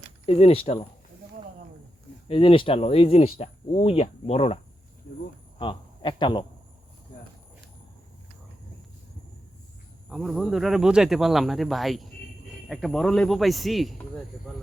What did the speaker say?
এই জিনিসটা লো, এই জিনিসটা লো, এই জিনিসটা উইয়া বড়টা, হ্যাঁ একটা লো। আমার বন্ধুটারে বোঝাইতে পারলাম না রে ভাই, একটা বড় লেবু পাইছি।